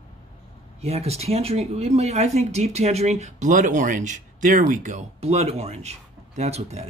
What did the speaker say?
Yeah, because tangerine, I think deep tangerine, blood orange. There we go, blood orange. That's what that